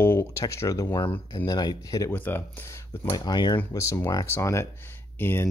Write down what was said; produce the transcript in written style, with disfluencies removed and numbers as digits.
Texture of the worm, and then I hit it with my iron with some wax on it, and